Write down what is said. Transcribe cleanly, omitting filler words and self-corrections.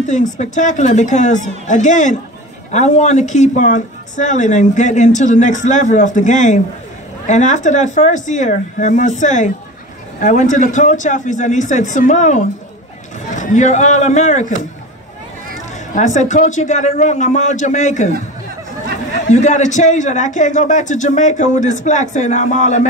Something spectacular because, again, I want to keep on selling and get into the next level of the game. And after that first year, I must say, I went to the coach office and he said, "Seimone, you're all American." I said, "Coach, you got it wrong. I'm all Jamaican. You got to change that. I can't go back to Jamaica with this plaque saying I'm all American."